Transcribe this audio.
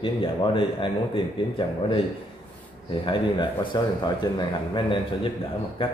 Kiếm vợ bỏ đi, ai muốn tìm kiếm chồng bỏ đi thì hãy liên lạc qua số điện thoại trên màn hình, mấy anh em sẽ giúp đỡ một cách.